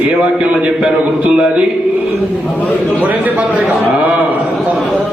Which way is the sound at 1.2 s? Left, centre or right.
Centre.